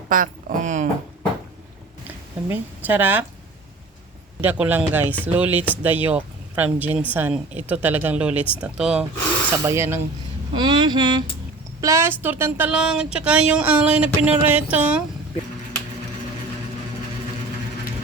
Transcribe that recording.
Pak. Sabi, sarap. Ko lang guys, Lolits Dayok from Jinsan. Ito talagang Lolits na to. Sabayan ng plus, tortang talong at saka yung alay na pinareto.